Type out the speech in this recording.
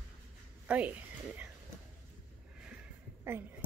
Oh yeah. I knew.